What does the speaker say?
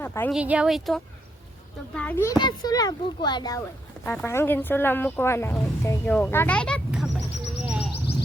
ભાંગી ગયા હોય તો? તો ભાગીને સુલા મૂકવાના હોય. આ ભાંગીને ચૂલા મૂકવાના હોય તો જો. તને નથી ખબર. લે.